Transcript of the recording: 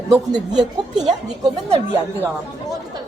너 근데 위에 꽃피냐? 네 거 맨날 위에 안 되잖아.